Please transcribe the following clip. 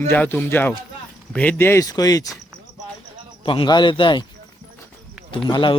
तुम जाओ, तुम जाओ, भेज दिया इसको हीच पंगा लेता है तुम्हाला.